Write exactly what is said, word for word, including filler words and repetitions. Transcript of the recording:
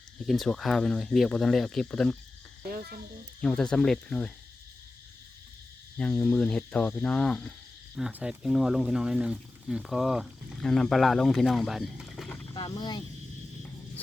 ให้กินสัวข้าวไปหน่อยเวียกบ่ทันแล้วเก็บบ่ทัน เดี๋ยวฉันดู ยังบ่ทันสำเร็จพี่น้องเอ้ย ยังอยู่มื่นเห็ดต่อพี่น้อง อ่ะใส่แป้งนัวลงพี่น้องหน่อยหนึ่งอืมพอยังนำปลาร้าลงพี่น้องบาดนี้ ป่าเมื่อย